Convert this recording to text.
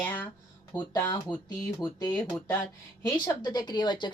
होता, होती, होते, होतात हे शब्द त्या क्रियावाचक.